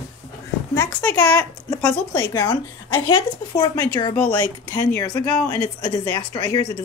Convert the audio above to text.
Next, I got the Puzzle Playground. I've had this before with my gerbil like 10 years ago, and it's a disaster. I hear it's a